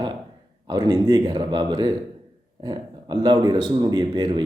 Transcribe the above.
அவர் இந்தியக்காரர் பாபர், அல்லாவுடைய ரசூலுடைய பேர்.